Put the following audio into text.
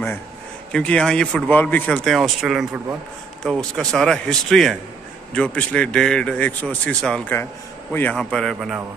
है, क्योंकि यहाँ ये फुटबॉल भी खेलते हैं, ऑस्ट्रेलियन फुटबॉल, तो उसका सारा हिस्ट्री है जो पिछले 150-180 साल का है, वो यहाँ पर है बना हुआ।